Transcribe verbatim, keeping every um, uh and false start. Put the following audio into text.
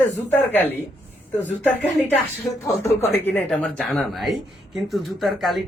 জুতার কালি, তো জুতার কালিটা আসলে থলথল করে কিনা এটা আমার জানা নাই, কিন্তু জুতার কালি।